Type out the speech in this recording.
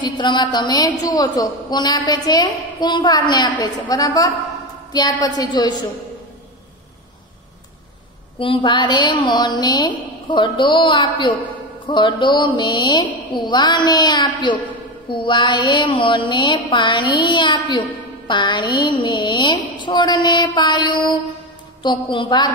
ચિત્રમાં તમે જુઓ છો, કોને આપે છે? કુંભારને આપે છે, બરાબર? ત્યાર પછી જોઈશું. કુંભારે મને ઘડો આપ્યો, ઘડો મેં કુવાને આપ્યો, કુવાએ મને પાણી આપ્યું, પાણી મેં છોડને પાયું. તો કુંભાર